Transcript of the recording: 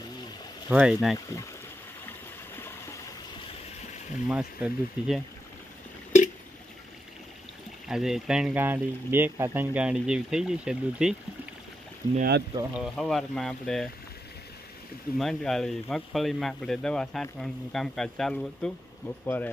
ધોઈ નાખી. મસ્ત દૂધી છે. આજે ત્રણ ગાડી, બે કા ત્રણ ગાડી જેવી થઈ ગઈ છે દૂધી. ને આજ તો સવારમાં આપણે મંગાળી મગફળીમાં આપણે દવા છાંટવાનું કામકાજ ચાલુ હતું બપોરે.